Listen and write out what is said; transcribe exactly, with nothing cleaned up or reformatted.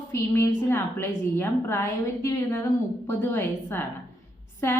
ഫീമെയിൽസിന് apply ചെയ്യാം. പ്രായപരിധി വരുന്നത് മുപ്പത് വയസ്സാണ്.